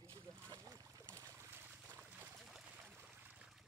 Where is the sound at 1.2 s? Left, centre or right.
Right.